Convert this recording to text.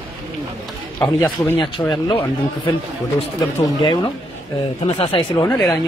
አሁን እያስጎበኛቸው ያለው አንዱን ክፍል ወደ ውስጥ ገብተው እንዲያዩ ነው። ተመሳሳይ ስለሆነ ሌላኛው።